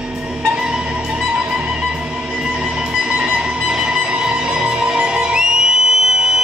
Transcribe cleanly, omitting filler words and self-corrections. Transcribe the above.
(no speech)